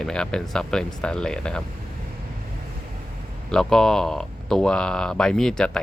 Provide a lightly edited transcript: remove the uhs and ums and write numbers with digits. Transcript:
ห็นไหมครับ เป็น subframe สแตนเลสนะครับ แล้วก็ตัวใบมีดจะแตก